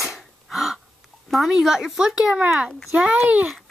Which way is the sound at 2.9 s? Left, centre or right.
Right.